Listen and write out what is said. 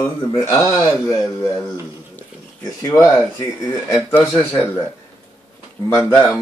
Que se iba, sí, entonces